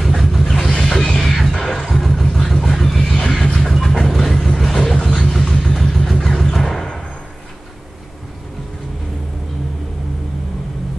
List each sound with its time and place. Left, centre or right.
0.0 s vehicle: centre
0.7 s a sound: centre
1.3 s music: centre
2.2 s vehicle: centre
3.0 s neigh: centre
3.6 s train: centre
4.6 s vehicle: centre
5.3 s a sound: centre